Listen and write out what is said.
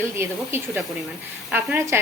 দিয়ে দেবো কিছুটা পরিমাণ। আপনারা।